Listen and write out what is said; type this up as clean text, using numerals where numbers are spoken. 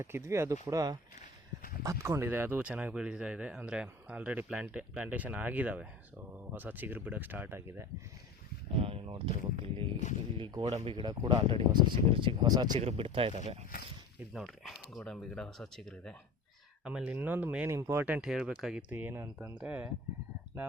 ಹಾಕಿದ್ವಿ, ಅದು ಕೂಡ ಹತ್ಕೊಂಡಿದೆ, ಅದು ಚೆನ್ನಾಗಿ ಬೆಳೀತಾ ಇದೆ. ಅಂದರೆ ಆಲ್ರೆಡಿ ಪ್ಲಾಂಟೇಷನ್ ಆಗಿದ್ದಾವೆ. ಸೊ ಹೊಸ ಚಿಗುರು ಬಿಡೋಕ್ಕೆ ಸ್ಟಾರ್ಟ್ ಆಗಿದೆ. ನೀವು ನೋಡ್ತಿರ್ಬೇಕು, ಇಲ್ಲಿ ಗೋಡಂಬಿ ಗಿಡ ಕೂಡ ಆಲ್ರೆಡಿ ಹೊಸ ಚಿಗುರು ಬಿಡ್ತಾ ಇದ್ದಾವೆ. ಇದು ನೋಡಿರಿ, ಗೋಡಂಬಿ ಗಿಡ ಹೊಸ ಚಿಗುರಿದೆ. ಆಮೇಲೆ ಇನ್ನೊಂದು ಮೇನ್ ಇಂಪಾರ್ಟೆಂಟ್ ಹೇಳಬೇಕಾಗಿತ್ತು ಏನು ಅಂತಂದರೆ, ನಾವು.